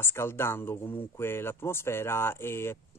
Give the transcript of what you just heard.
Scaldando comunque l'atmosfera e